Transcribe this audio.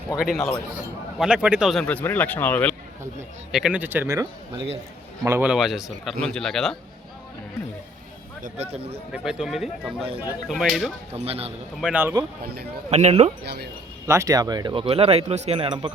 1.40, 1,40,000 price మరి, 1,40,000. ఎక్కడి నుంచి వచ్చారు మీరు? మలగోల వాజేస్తారు, కర్నూలు జిల్లా కదా. 79. 79. 95. 95. 94. 94. 12. 12. 57. లాస్ట్ 57. ఒకవేళ రైతులు సేను ఎడంపక్క.